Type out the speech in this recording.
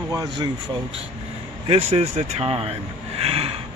Wazoo, folks. This is the time.